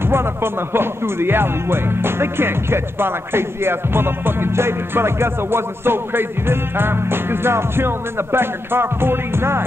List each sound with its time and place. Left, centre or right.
0.0 s speech: right